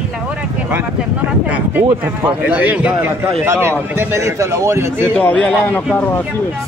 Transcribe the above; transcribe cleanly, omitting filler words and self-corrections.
La hora que no va a ser, no va a ser. Puta, pues. Está bien, de la calle. Está bien. Usted me dice la hora. Sí, todavía le hagan los carros así.